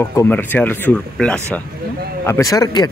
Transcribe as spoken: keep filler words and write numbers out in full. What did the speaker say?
Comercial Sur Plaza. A pesar que